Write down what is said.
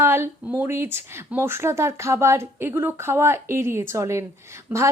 ঝাল, মরিচ, মশলাদার খাবার এগুলো খাওয়া এড়িয়ে চলেন।